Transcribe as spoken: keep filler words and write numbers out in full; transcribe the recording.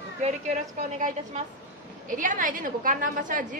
ご協力よろしくお願いいたします。エリア内でのご観覧場所は自由。